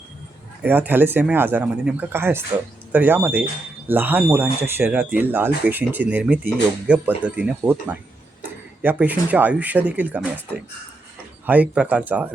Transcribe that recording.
या थॅलेसेमिया आजारामध्ये नेमकं काय असतं? तर यामध्ये लहान मुलांच्या शरीरातील लाल पेशींची निर्मिती योग्य पद्धतीने होत नाही. या पेशींचे आयुष्य देखील कमी असते. हा एक प्रकारचा.